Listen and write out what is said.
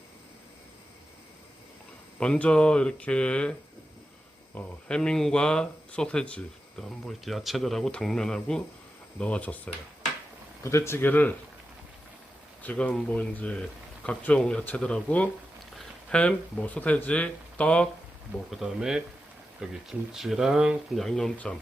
먼저 이렇게 햄과 소세지, 그다음 뭐 이렇게 야채들하고 당면하고 넣어줬어요. 부대찌개를 지금 뭐 이제 각종 야채들하고 햄, 뭐 소세지, 떡, 뭐 그다음에 여기 김치랑 양념장.